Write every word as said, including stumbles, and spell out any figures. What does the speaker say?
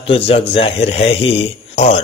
तो जग जाहिर है ही और।